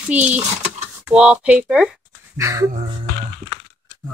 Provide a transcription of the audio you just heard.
Wallpaper.